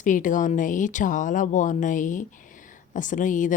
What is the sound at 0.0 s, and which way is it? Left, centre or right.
Speech, left.